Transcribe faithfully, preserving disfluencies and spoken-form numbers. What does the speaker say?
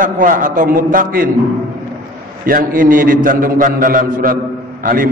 Takwa atau muttaqin yang ini dicantumkan dalam surat Ali.